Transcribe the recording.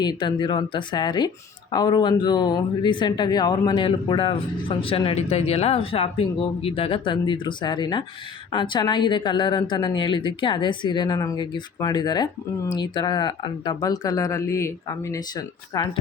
ತಂದಿರೋವಂಥ ಸ್ಯಾರಿ. ಅವರು ಒಂದು ರೀಸೆಂಟಾಗಿ ಅವ್ರ ಮನೆಯಲ್ಲೂ ಕೂಡ ಫಂಕ್ಷನ್ ನಡೀತಾ ಇದೆಯಲ್ಲ, ಶಾಪಿಂಗ್ ಹೋಗಿದ್ದಾಗ ತಂದಿದ್ದರು ಸ್ಯಾರಿನ. ಚೆನ್ನಾಗಿದೆ ಕಲರ್ ಅಂತ ನಾನು ಹೇಳಿದ್ದಕ್ಕೆ ಅದೇ ಸೀರೆನ ನಮಗೆ ಗಿಫ್ಟ್ ಮಾಡಿದ್ದಾರೆ. ಈ ಥರ ಡಬಲ್ ಕಲರಲ್ಲಿ ಕಾಂಬಿನೇಷನ್.